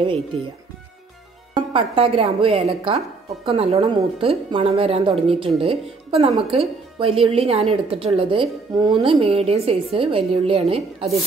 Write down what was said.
Wait ചെയ്യാം. പട്ട, ഗ്രാമ്പു, ഏലക്ക ഒക്കെ നല്ലോണം മൂത്ത് മണം വരാൻ തുടങ്ങിയിട്ടുണ്ട്. അപ്പോൾ നമുക്ക് വലിയുള്ളി ഞാൻ എടുത്തിട്ടുള്ളത് 3 മീഡിയം സൈസ് വലിയുള്ളിയാണ്. അത്.